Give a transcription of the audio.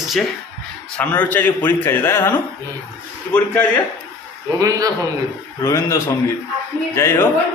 এসছে। সামনের হচ্ছে আজকে পরীক্ষা আছে, তাই না সানু? কি পরীক্ষা আজকে? রবীন্দ্রসঙ্গীত। রবীন্দ্রসঙ্গীত। যাই হোক।